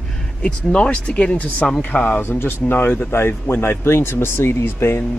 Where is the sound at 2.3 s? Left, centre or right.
Left.